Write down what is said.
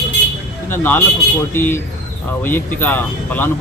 ಇನ್ನು 4 ಕೋಟಿ ವೈಯಕ್ತಿಕ ಫಲಾನುಭವಿ.